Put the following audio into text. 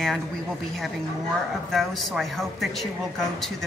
And we will be having more of those, so I hope that you will go to the